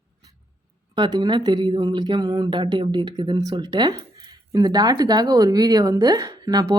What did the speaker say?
பார்த்திங்கன்னா தெரியுது உங்களுக்கே 3 டாட்டு எப்படி இருக்குதுன்னு சொல்லிட்டு. இந்த டாட்டுக்காக ஒரு வீடியோ வந்து நான்.